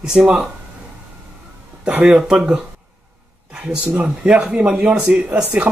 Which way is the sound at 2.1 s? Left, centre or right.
Centre.